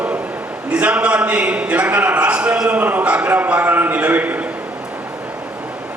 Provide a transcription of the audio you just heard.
నిజామాబాద్ని తెలంగాణ రాష్ట్రంలో మనం ఒక అగ్రభాగాన్ని నిలబెట్టాం.